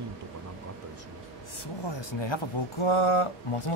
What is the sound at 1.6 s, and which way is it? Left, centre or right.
Speech, left.